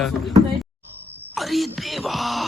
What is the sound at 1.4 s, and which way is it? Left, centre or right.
Speech, centre.